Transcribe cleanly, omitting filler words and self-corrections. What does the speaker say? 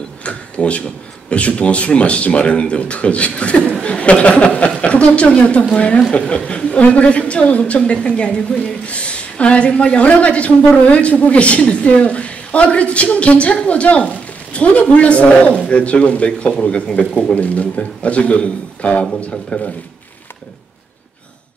동원 씨가 며칠 동안 술 마시지 말랬는데 어떡하지? 그 걱정이었던 거예요? 얼굴에 상처가 걱정됐던 게 아니고, 예. 아, 정말 여러 가지 정보를 주고 계시는데요. 아, 그래도 지금 괜찮은 거죠? 전혀 몰랐어요. 예, 지금 메이크업으로 계속 메꾸고는 있는데 아직은 다 아문 상태는 아니고.